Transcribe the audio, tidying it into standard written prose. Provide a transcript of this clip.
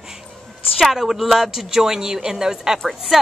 Shadow would love to join you in those efforts. So